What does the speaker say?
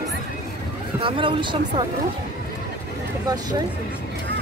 عماله أقول الشمس هتروح. ناخد بقى الشاي.